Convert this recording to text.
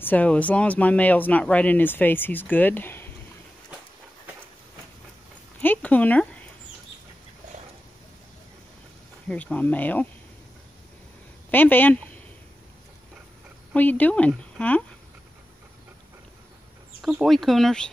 So as long as my male's not right in his face, he's good. Hey, Cooner. Here's my male. Fan Fan. What are you doing, huh? Good boy, Cooners.